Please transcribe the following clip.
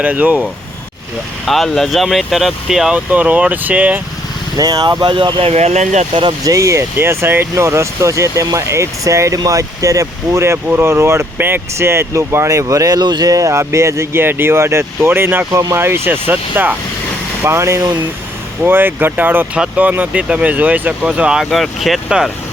જોવો, આ લજામણી તરફથી આવતો રોડ છે ને આ બાજુ આપણે વેલંજા તરફ જઈએ તે સાઈડનો રસ્તો છે. તેમાં એક સાઈડમાં અત્યારે પૂરેપૂરો રોડ પેક છે, એટલું પાણી ભરેલું છે. આ બે જગ્યાએ ડિવાઈડર તોડી નાખવામાં આવી છે, છતાં પાણીનું કોઈ ઘટાડો થતો નથી. તમે જોઈ શકો છો આગળ ખેતર.